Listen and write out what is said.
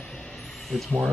It's more